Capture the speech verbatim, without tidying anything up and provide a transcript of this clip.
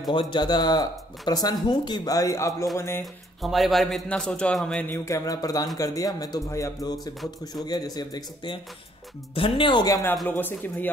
बहुत ज़्यादा प्रसन्न हूँ कि भाई आप लोगों ने हमारे बारे में इतना सोचा और हमें न्यू कैमरा प्रदान कर दिया। मैं तो भाई आप लोगों से बहुत खुश हो गया, जैसे आप देख सकते हैं धन्य हो गया मैं आप लोगों से कि भाई।